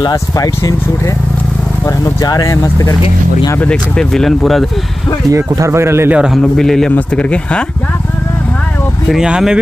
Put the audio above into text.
Last fight scene shoot है और हम लोग जा रहे हैं मस्त करके। और यहाँ पे देख सकते हैं विलन पूरा ये कुठार वगैरह ले लिया और हम लोग भी ले लिया मस्त करके। हाँ, फिर यहाँ में भी।